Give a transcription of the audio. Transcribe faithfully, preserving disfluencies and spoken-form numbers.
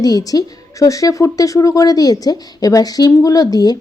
দিয়েছি। সর্ষে ফুটতে শুরু করে দিয়েছে। এবার শিমগুলো দিয়ে।